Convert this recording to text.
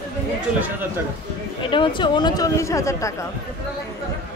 39,000 টাকা। এটা হচ্ছে 39,000 টাকা।